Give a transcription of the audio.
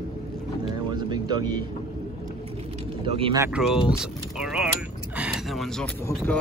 There was a big doggy. The doggy mackerels are on. That one's off the hook.